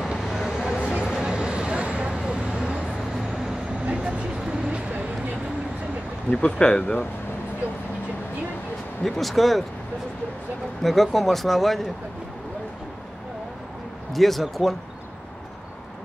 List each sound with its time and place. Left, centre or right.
0.0 s vehicle: centre
3.8 s vehicle: right
6.3 s speech: left
9.0 s speech: centre
10.8 s speech: centre
14.1 s speech: centre